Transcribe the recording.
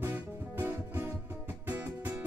(no speech)